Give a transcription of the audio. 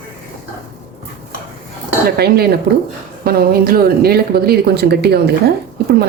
ఇలా టైం లేనప్పుడు మనం ఇందులో నీళ్ళకి బదులు ఇది కొంచెం గట్టిగా ఉంది కదా, ఇప్పుడు మనం.